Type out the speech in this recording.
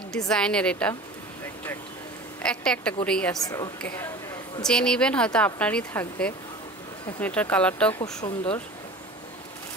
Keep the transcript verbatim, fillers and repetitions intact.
ডিজাইনের এটা একটা একটা করেই আছে। ওকে, যে নেবেন হয়তো আপনারই থাকবে। এখন এটার কালারটাও খুব সুন্দর।